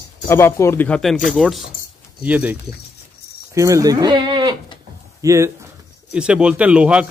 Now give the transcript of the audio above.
अब आपको और दिखाते हैं इनके गोट्स। ये देखिए फीमेल, देखिए ये इसे बोलते हैं लोहा।